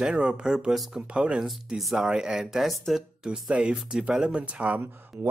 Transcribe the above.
General-purpose components designed and tested to save development time.